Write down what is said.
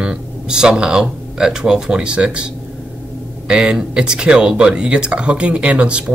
Somehow, at 12:26. And it's killed, but he gets hooking and